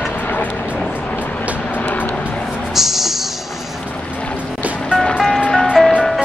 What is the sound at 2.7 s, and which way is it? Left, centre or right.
Music, centre.